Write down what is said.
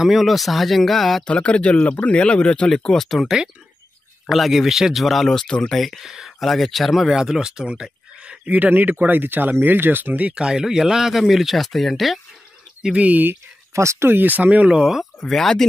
సమయంలో సహజంగా తొలకరి జల్లులప్పుడు నేల విరోచనాలు ఎక్కువ వస్తుంటాయి. అలాగే విష జ్వరాలు వస్తూ ఉంటాయి. అలాగే చర్మ వ్యాధులు వస్తూ ఉంటాయి. వీటన్నిటికి కూడా ఇది చాలా మేలు చేస్తుంది. కాయలు ఎలాగ మేలు చేస్తాయి అంటే, ఇవి ఫస్ట్ ఈ సమయంలో వ్యాధి.